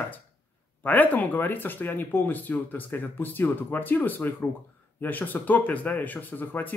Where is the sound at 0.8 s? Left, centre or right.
Left.